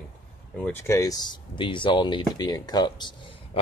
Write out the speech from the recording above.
In which case, these all need to be in cups.